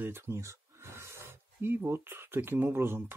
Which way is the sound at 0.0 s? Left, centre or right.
Right.